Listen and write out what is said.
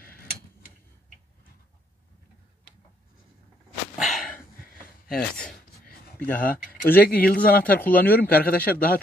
Evet. Bir daha. Özellikle yıldız anahtar kullanıyorum ki arkadaşlar daha